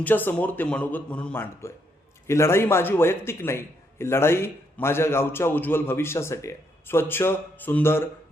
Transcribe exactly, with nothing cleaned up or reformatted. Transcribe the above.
तुमच्यासमोर ते मनोगत म्हणून मांडतोय. ही लढाई माझी वैयक्तिक नाही, ही लढाई माझ्या गावच्या उज्ज्वल भविष्यासाठी आहे. स्वच्छ, सुंदर.